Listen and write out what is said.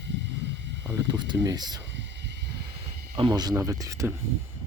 Ale tu w tym miejscu. A może nawet i w tym.